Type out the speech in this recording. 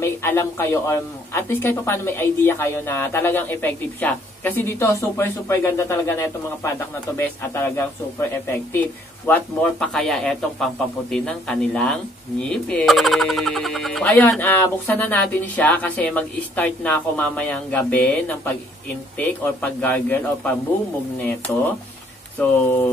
May alam kayo or at least kahit paano may idea kayo na talagang effective siya. Kasi dito, super super ganda talaga na itong mga product na to, best, at talagang super effective. What more pa kaya itong pampaputi ng kanilang ngipin. So, ayun, buksan na natin siya kasi mag-start na ako mamayang gabi ng pag-intake or pag-gargle or pamumog nito. So,